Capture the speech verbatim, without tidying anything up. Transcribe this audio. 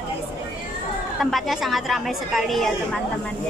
Tempatnya sangat ramai sekali ya teman-teman.